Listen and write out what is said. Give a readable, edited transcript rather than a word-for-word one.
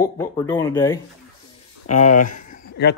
What we're doing today, I got